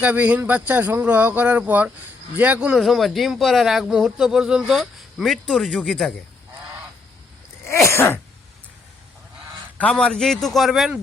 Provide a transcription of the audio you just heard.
টিকাবিহীন বাচ্চা সংগ্রহ করার পর যে কোনো সময় ডিম পাড়ার আগ মুহূর্ত পর্যন্ত মৃত্যুর ঝুঁকি থাকে। খামার যেহেতু করবেন,